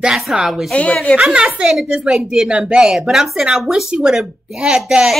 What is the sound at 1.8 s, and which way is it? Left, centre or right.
Speech, centre.